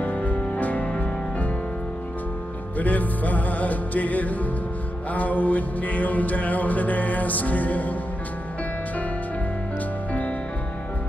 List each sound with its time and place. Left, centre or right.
0.0 s music: left
2.8 s music: left